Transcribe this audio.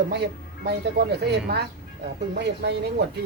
มาเฮ็ดใหม่แต่ก่อนก็เคยเฮ็ดมาเพิ่งมาเฮ็ดใหม่ในงวดที่